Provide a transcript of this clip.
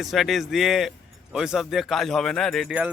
ফ্যাটিস দিয়ে ওইসব দিয়ে কাজ হবে না, রেডিয়াল।